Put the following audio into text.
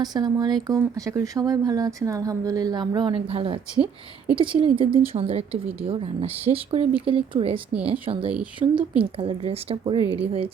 আসসালামু আলাইকুম। আশা করি সবাই ভালো আছেন। আলহামদুলিল্লাহ আমরাও অনেক ভালো আছি। এটা ছিল ঈদের দিন সন্ধ্যার একটা ভিডিও। রান্না শেষ করে বিকেলে একটু রেস্ট নিয়ে সন্ধ্যায় এই সুন্দর পিঙ্ক কালার ড্রেসটা পরে রেডি হয়েছি।